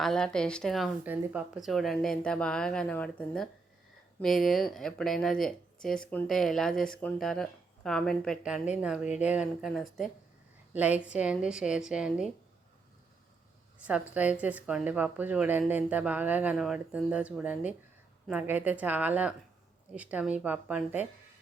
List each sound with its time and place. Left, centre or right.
0.0 s speech: centre
13.7 s speech: centre